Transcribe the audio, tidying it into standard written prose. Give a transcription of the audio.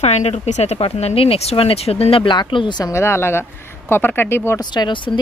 500 rupees అయితే పడుతుందండి. Next one అయితే చూద్దాం. బ్లాక్లో చూసాం కదా, అలాగా కాపర్ కడ్డీ బోర్డర్ స్టైల్ వస్తుంది.